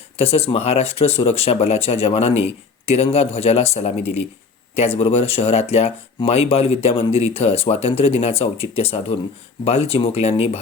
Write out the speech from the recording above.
तसंच महाराष्ट्र सुरक्षा बलाच्या जवानांनी तिरंगा ध्वजाला सलामी दिली. त्याचबरोबर शहरातल्या माई बाल विद्या मंदिर इथं स्वातंत्र्य दिनाचं औचित्य साधून बालचिमुकल्यांनी.